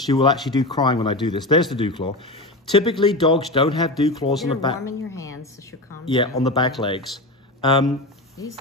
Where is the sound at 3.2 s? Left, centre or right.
Centre.